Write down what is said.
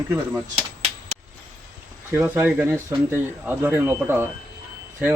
Thank you very much. Shivasai Ganesh సమితి ఆధ్వర్యం లోపల సేవ.